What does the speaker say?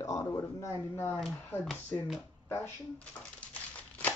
Auto out of 99, Hudson Fashion.